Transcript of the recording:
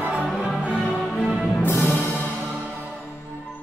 (no speech)